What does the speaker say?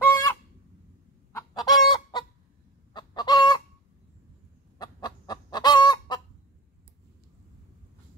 (no speech)